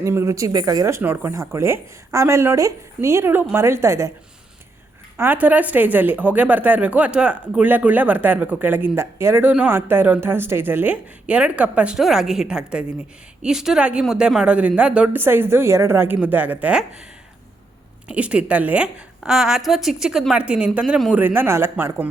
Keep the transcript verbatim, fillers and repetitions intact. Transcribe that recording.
ನಿಮಗೆ ರುಚಿಗೆ ಬೇಕಾಗಿರೋಷ್ಟು ನೋಡ್ಕೊಂಡು ಹಾಕ್ಕೊಳ್ಳಿ. ಆಮೇಲೆ ನೋಡಿ, ನೀರುಳು ಮರಳ್ತಾ ಇದೆ. ಆ ಥರ ಸ್ಟೇಜಲ್ಲಿ ಹೊಗೆ ಬರ್ತಾ ಇರಬೇಕು ಅಥವಾ ಗುಳ್ಳೆ ಗುಳ್ಳೆ ಬರ್ತಾ ಇರಬೇಕು ಕೆಳಗಿಂದ, ಎರಡೂ ಆಗ್ತಾ ಇರೋಂತಹ ಸ್ಟೇಜಲ್ಲಿ ಎರಡು ಕಪ್ಪಷ್ಟು ರಾಗಿ ಹಿಟ್ಟು ಹಾಕ್ತಾಯಿದ್ದೀನಿ. ಇಷ್ಟು ರಾಗಿ ಮುದ್ದೆ ಮಾಡೋದ್ರಿಂದ ದೊಡ್ಡ ಸೈಜ್ದು ಎರಡು ರಾಗಿ ಮುದ್ದೆ ಆಗುತ್ತೆ ಇಷ್ಟು ಹಿಟ್ಟಲ್ಲಿ. ಅಥವಾ ಚಿಕ್ಕ ಚಿಕ್ಕದು ಮಾಡ್ತೀನಿ ಅಂತಂದರೆ ಮೂರರಿಂದ ನಾಲ್ಕು ಮಾಡ್ಕೊಂಬಿಡಿ.